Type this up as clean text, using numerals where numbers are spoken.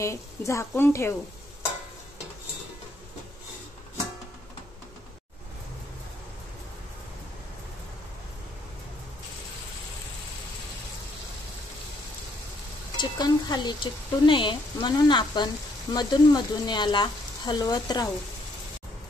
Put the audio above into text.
झाकून ठेवू. चिकन खाली चिकटू नये म्हणून आपण मधून मधून याला हलवत राहू.